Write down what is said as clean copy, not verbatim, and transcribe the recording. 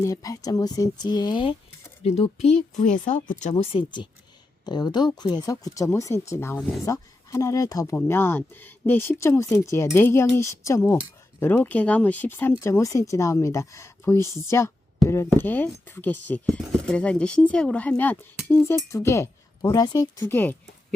네, 8.5cm에 우리 높이 9에서 9.5cm, 또 여기도 9에서 9.5cm 나오면서 하나를 더 보면 네, 10.5cm예요. 내경이 10.5, 요렇게 가면 13.5cm 나옵니다. 보이시죠? 요렇게 두 개씩. 그래서 이제 흰색으로 하면 흰색 두 개, 보라색 두 개.